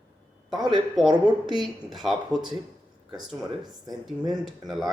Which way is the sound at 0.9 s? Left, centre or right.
Centre.